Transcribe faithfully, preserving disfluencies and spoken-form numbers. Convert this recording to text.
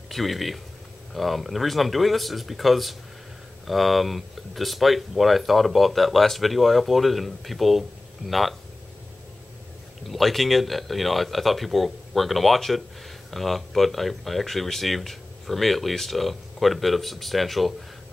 Q E V. Um, and the reason I'm doing this is because um, despite what I thought about that last video I uploaded and people not liking it, you know, I, I thought people weren't gonna watch it, uh, but I, I actually received, for me at least, uh, quite a bit of substantial